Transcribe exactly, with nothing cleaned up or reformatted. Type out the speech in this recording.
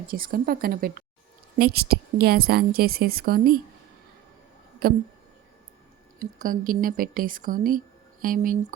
చేసుకొని పక్కన పెట్టు. Next gas on చేసేసుకొని ఒక గిన్నె పెట్టేసుకొని, I mean.